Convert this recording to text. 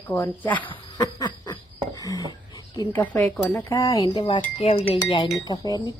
ก่อนจ้า กินกาแฟก่อนนะคะ เห็นแต่ว่าแก้วใหญ่ๆนี่กาแฟนิด